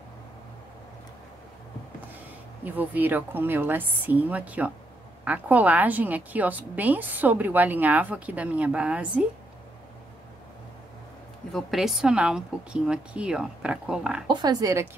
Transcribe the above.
E vou vir, ó, com o meu lacinho aqui, ó. A colagem aqui, ó, bem sobre o alinhavo aqui da minha base. E vou pressionar um pouquinho aqui, ó, pra colar. Vou fazer aqui.